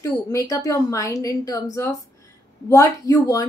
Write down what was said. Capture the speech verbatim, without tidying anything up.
To make up your mind in terms of what you want.